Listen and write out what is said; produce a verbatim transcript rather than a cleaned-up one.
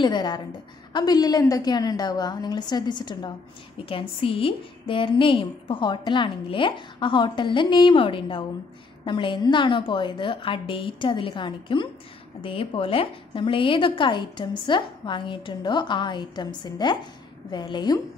തരാറുണ്ട്. ആ ബില്ലിൽ എന്തൊക്കെയാണ് ഉണ്ടാവുക നിങ്ങൾ ശ്രദ്ധിച്ചിട്ടുണ്ടോ? We can see their name. ഇപ്പോൾ ഹോട്ടലാണെങ്കിൽ ആ ഹോട്ടലിന്റെ നെയിം അവിടെ ഉണ്ടാവും. നമ്മൾ എന്നാണോ പോയത് ആ ഡേറ്റ് അതിൽ കാണിക്കും. അതേപോലെ നമ്മൾ ഏതൊക്കെ ഐറ്റംസ് വാങ്ങിയിട്ടുണ്ടോ ആ ഐറ്റംസിന്റെ വിലയും.